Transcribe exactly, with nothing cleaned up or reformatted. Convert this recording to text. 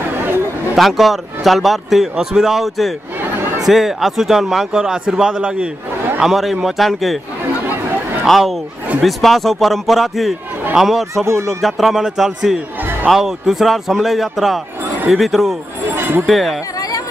ତାଙ୍କର ଚାଲବାର୍ ଥି ଅସୁବିଧା ହଉଛେ, ସେ ଆସୁଛନ୍ ମାଙ୍କର ଆଶୀର୍ବାଦ ଲାଗି ଆମର ଏଇ ମଚାନକେ। ଆଉ ବିଶ୍ୱାସ ଆଉ ପରମ୍ପରା ଥି ଆମର ସବୁ ଲୋକଯାତ୍ରା ମାନେ ଚାଲସି, ଆଉ ତୁସରାର ସମଲେଇ ଯାତ୍ରା ଏ ଭିତରୁ ଗୁଟେ।